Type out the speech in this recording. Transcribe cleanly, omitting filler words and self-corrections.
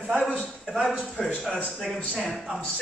If I was pushed, as like I'm saying, I'm.